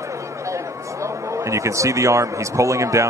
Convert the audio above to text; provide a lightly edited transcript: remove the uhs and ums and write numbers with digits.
And you can see the arm. He's pulling him down.